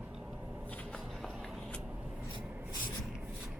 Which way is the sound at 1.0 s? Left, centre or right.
Centre.